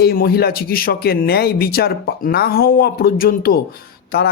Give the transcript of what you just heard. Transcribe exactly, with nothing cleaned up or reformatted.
এই মহিলা চিকিৎসকের ন্যায় বিচার না হওয়া পর্যন্ত তারা।